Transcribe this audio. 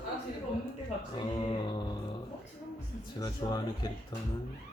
제가 좋아하는 캐릭터는.